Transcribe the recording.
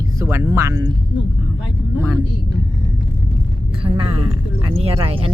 สวนมัน นู่นไปทางนู้น มัน อีก ข้างหน้า อันนี้อะไรอัน